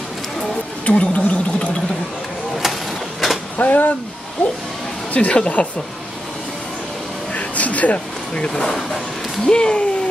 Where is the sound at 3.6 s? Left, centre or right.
Left.